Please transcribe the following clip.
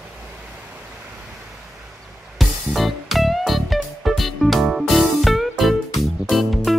(no speech)